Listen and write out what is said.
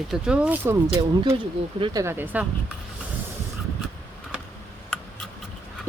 또 조금 이제 옮겨주고 그럴 때가 돼서.